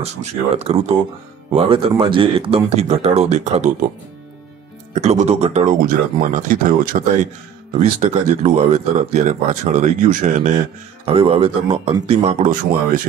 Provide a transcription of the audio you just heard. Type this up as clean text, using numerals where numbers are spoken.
શું છે વાત કરું તો વાવેતરમાં જે એકદમથી ઘટાડો દેખાતો હતો એટલો બધો ઘટાડો ગુજરાતમાં નથી થયો, છતાંય 20% જેટલું વાવેતર અત્યારે પાછળ રહી ગયું છે અને હવે વાવેતરનો અંતિમ આંકડો શું આવે છે.